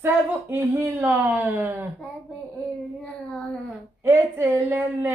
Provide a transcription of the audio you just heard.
Seven, ihilọn. Seven, ihilọn. Eight, elele.